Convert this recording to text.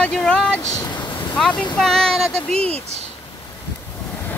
You, Raj, having fun at the beach.